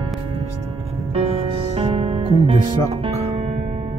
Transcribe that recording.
Cul-de-sac.